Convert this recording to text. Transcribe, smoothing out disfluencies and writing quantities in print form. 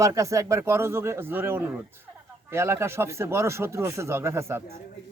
আমার কাছে একবার করজোরে জোরে অনুরোধ, এই এলাকার সবচেয়ে বড় শত্রু হচ্ছে ঝগড়া ফ্যাসাদ।